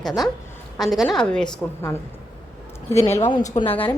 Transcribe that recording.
కదా, అందుకని అవి వేసుకుంటున్నాను. ఇది నిల్వ ఉంచుకున్నా కానీ.